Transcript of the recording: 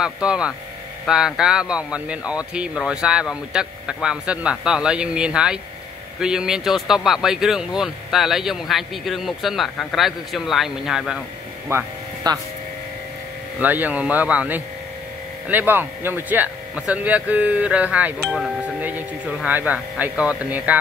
ផ្ទាល់បាទតាកាលបងមិនមាន RT 140បាទមួយទឹកតែក្បាលម៉ាស៊ីនបាទតោះឥឡូវយើងមានហើយគឺយើងមានចូលស្តុបបាទ3គ្រឿងបងប្អូនតែឥឡូវយើងបង្ហាញ2គ្រឿងមុខសិនបាទខាងក្រៅគឺខ្ញុំឡាយមិញហើយបាទបាទតោះឥឡូវយើងមកមើលបាទនេះបងខ្ញុំបញ្ជាក់ម៉ាស៊ីនវាគឺរើហើយបងប្អូនម៉ាស៊ីននេះយើងជួសជុលហើយបាទហើយក៏ធានាការ។